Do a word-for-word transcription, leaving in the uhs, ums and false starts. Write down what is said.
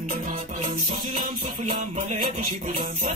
Sujalam Suphalam Malayaj Sheetalam.